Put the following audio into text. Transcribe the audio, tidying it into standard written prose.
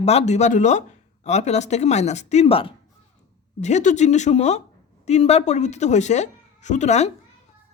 বার, দুইবার হলো, আবার প্লাস থেকে মাইনাস, তিনবার। যেহেতু চিহ্নসমূহ তিনবার পরিবর্তিত হয়েছে, সুতরাং।